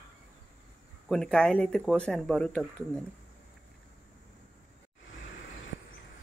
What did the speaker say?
కొన్ని కాయలు అయితే కోసాను, బరువు తగ్గుతుందని.